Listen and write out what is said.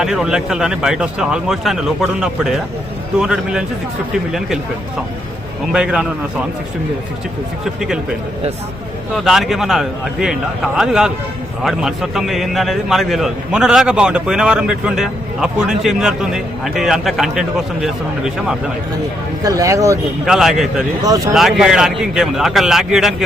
కానీ 2 లక్షలు రాని బయట వస్తే ఆల్మోస్ట్ ఆయన లోపల ఉన్నప్పుడే 200 మిలియన్స్ 650 మిలియన్కి వెళ్ళిపోయింది సాంగ్. ముంబైకి రానున్న సాంగ్ 650కి వెళ్ళిపోయింది. సో దానికి ఏమన్నా అగ్రి అయ్యిందా? కాదు కాదు. వాడి మనస్తత్వం ఏందనేది మనకు తెలియదు. మొన్నటిదాకా బాగుండే, పోయిన వారం పెట్టుండే, అప్పటి నుంచి ఏం జరుగుతుంది అంటే ఇదంతా కంటెంట్ కోసం చేస్తున్న విషయం అర్థమైపోయింది. ఇంకా లాగ్ అవుతుంది. ఇంకా లాగ్ అవుతుంది. ఇంకో సంవత్సరం లాగ్ చేయడానికి ఇంకేముంది అక్కడ? లాగ్ చేయడానికి.